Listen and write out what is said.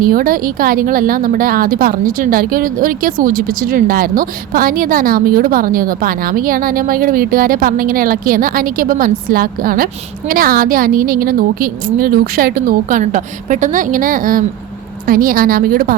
അനിയോട് ഈ കാര്യങ്ങളെല്ലാം നമ്മുടെ ആദ്യം പറഞ്ഞിട്ടുണ്ടായിരിക്കും, ഒരിക്കൽ സൂചിപ്പിച്ചിട്ടുണ്ടായിരുന്നു. അപ്പോൾ അനി അത് അനാമികയോട് പറഞ്ഞിരുന്നു. അപ്പോൾ അനാമികയാണ് അനാമികയുടെ വീട്ടുകാരെ പറഞ്ഞിങ്ങനെ ഇളക്കിയെന്ന് അനിക്കിപ്പോൾ മനസ്സിലാക്കുകയാണ്. അങ്ങനെ ആദ്യം അനീനെ ഇങ്ങനെ നോക്കി ഇങ്ങനെ രൂക്ഷമായിട്ട് നോക്കുകയാണ് കേട്ടോ. പെട്ടെന്ന് ഇങ്ങനെ അനി അനാമികയോട്.